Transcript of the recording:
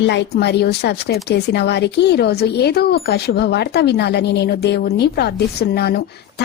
Like మరియు subscribe చేసిన వారికి ఈ రోజు ఏదో ఒక శుభవార్త వినాలని నేను దేవుణ్ణి ప్రార్థిస్తున్నాను.